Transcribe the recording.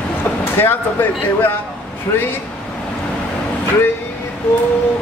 OK 啊，准备，OK 啊，three, three, two.